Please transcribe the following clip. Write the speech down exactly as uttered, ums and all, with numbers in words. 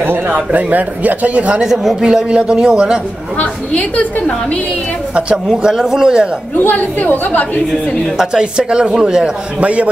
नहीं मैं ये अच्छा, ये खाने से मुंह पीला वीला तो नहीं होगा ना? हाँ, ये तो इसका नाम ही यही है। अच्छा, मुंह कलरफुल हो जाएगा? ब्लू वाले से होगा, बाकी किसी से नहीं। अच्छा, इससे कलरफुल हो जाएगा भाई ये।